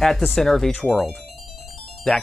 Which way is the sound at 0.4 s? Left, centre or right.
Centre.